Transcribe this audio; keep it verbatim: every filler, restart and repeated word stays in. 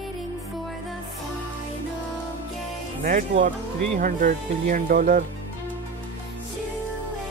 Net worth three hundred million dollars.